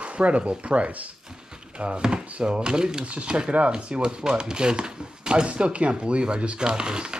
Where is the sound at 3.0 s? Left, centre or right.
Right.